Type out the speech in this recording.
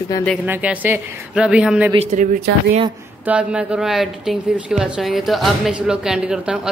देखना कैसे। और अभी हमने बिस्तरे बिछा दिए हैं, तो अब मैं करूँ एडिटिंग, फिर उसके बाद सोएंगे। तो अब मैं इस व्लॉग को एंड करता हूँ।